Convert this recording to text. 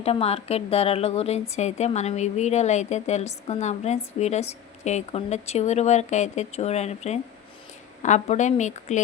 Market ధరల గురించి అయితే మనం ఈ వీడియోలో అయితే తెలుసుకుందాం friends. Video skip చేయకుండా చివరి వరకు అయితే చూడండి ఫ్రెండ్స్, అప్పుడే మీకు.